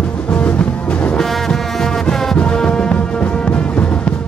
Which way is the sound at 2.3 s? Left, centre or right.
Centre.